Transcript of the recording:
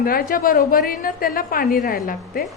तांदळाच्या बरोबरीनं त्याला पाणी राहायला लागते.